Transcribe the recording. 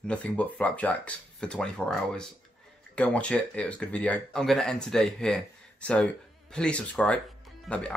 Nothing but flapjacks for 24 hours. Go and watch it, it was a good video. I'm going to end today here, so please subscribe. That'd be